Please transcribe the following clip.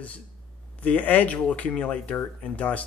The edge will accumulate dirt and dust.